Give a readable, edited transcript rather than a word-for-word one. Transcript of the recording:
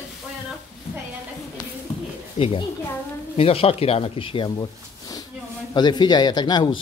Olyan a feje ennek, mint egy őzikének? Igen. Igen. Mint a Shakirának is ilyen volt. Azért figyeljetek, ne húzz.